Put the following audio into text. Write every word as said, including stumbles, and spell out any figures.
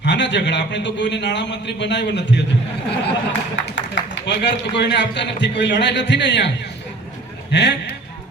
હાના ઝઘડા? આપણે તો કોઈને નાણામંત્રી બનાવ્યો નથી હજુ, પગાર તો કોઈને આપતા નથી, કોઈ લડાઈ નથી ને અહીંયા, હે?